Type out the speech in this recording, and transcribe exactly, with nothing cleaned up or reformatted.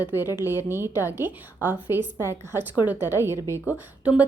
ಅಥವಾ ಎರಡು ಲೇಯರ್ ನೀಟಾಗಿ ಆ ಫೇಸ್ ಪ್ಯಾಕ್ ಹಚ್ಕೊಳ್ಳೋ ಥರ ಇರಬೇಕು. ತುಂಬ.